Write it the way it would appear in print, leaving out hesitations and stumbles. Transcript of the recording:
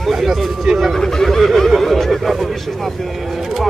Треба більше знати.